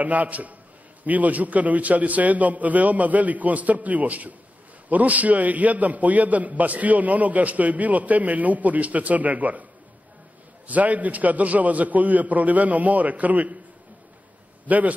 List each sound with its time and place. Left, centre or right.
0.0 s a man's voice: right
10.7 s a man's voice: right
14.7 s a man's voice: right